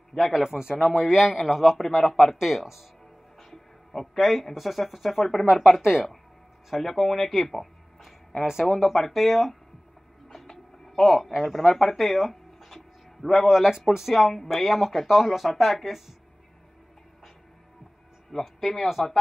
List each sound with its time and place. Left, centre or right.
0.3 s speech: centre
0.7 s speech: centre
2.0 s speech: centre
2.3 s speech: centre
3.3 s music: centre
4.2 s speech: centre
5.4 s speech: centre
6.8 s speech: centre
8.6 s speech: centre
10.3 s music: centre
11.4 s speech: centre
14.2 s speech: centre
14.5 s speech: centre
18.3 s speech: centre